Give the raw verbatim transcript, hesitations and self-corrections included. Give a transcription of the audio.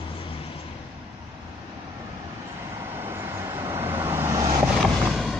(no speech)